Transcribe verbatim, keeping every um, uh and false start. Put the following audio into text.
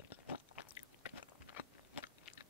(no speech)